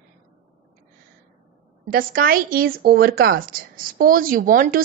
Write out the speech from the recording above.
The sky is overcast. Suppose you want to